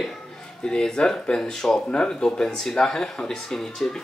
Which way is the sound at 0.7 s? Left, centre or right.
Centre.